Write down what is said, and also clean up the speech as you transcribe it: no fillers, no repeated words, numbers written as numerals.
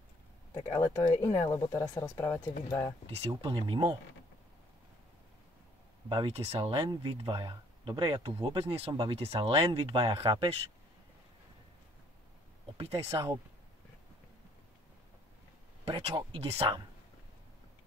Tak ale to je iné, lebo teraz sa rozprávate vy dvaja. Ty si úplne mimo? Bavíte sa len vy dvaja. Dobre, ja tu vôbec nie som, bavíte sa len vy dvaja, chápeš? Opýtaj sa ho, prečo ide sám.